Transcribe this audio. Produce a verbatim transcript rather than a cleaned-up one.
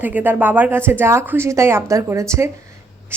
থেকে তার বাবার কাছে যা খুশি তাই আবদার করেছে।